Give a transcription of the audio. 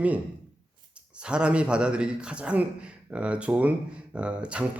사람이 받아들이기 가장 좋은 장판.